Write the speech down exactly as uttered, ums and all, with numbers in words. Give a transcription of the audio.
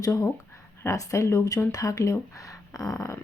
হোক, রাস্তায় লোকজন থাকলেও।